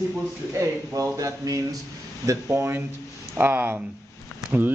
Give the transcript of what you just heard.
Equals to 8, well, that means the point